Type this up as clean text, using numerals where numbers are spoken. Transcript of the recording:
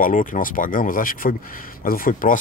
Valor que nós pagamos, acho que foi, mas foi próximo.